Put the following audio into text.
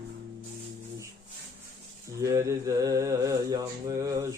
Yeri de yanlış.